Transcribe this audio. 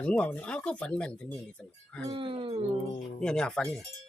งัวเนี่ยอ้าวก็ฝันแม่นแต่มื้อนี้ซั่น อืม เนี่ยฝันเนี่ย